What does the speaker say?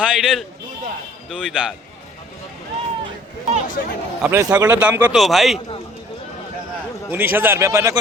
ভাই এটার দুই দাঁত। আপনার ছাগলের দাম কত ভাই? 19,000। ব্যাপারটা।